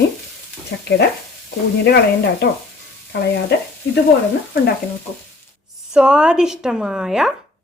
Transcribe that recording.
ചക്കയുടെ കൂഞ്ഞിൽ കളയണ്ട കേട്ടോ, കളയാതെ ഇതുപോലൊന്ന് ഉണ്ടാക്കി നോക്കൂ. സ്വാദിഷ്ടമായ.